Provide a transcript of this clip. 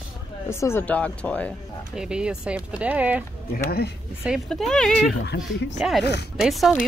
This is a dog toy. Baby, you saved the day. Did I? You saved the day. Do you want these? Yeah, I do. They sell these.